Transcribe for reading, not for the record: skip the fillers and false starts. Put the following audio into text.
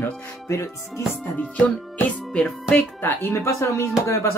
Pero es que esta edición es perfecta y me pasa lo mismo que me pasa.